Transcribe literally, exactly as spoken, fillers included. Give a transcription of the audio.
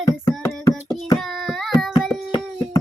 സ്വർഗക്കിനാവല്ലേ.